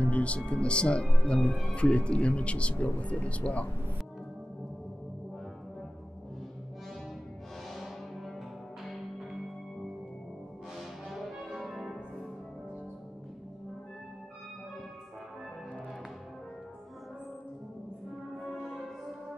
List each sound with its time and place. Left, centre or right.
0.0 s speech: left
7.7 s music: centre
10.8 s music: centre
18.4 s music: centre